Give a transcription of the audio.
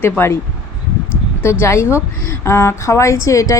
পারি। তো যাই হোক, খাওয়াইছে এটাই।